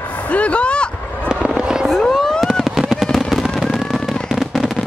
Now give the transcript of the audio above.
すごっ。うおー。